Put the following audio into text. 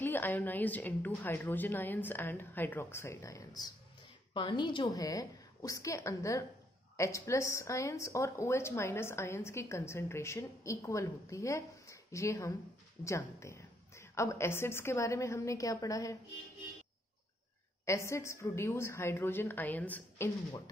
Ionized into hydrogen ions and hydroxide ions. पानी जो है उसके अंदर H+ ions और OH- आयंस की कंसंट्रेशन इक्वल होती है, ये हम जानते हैं। अब एसिड्स के बारे में हमने क्या पढ़ा है? Acids produce hydrogen ions in water.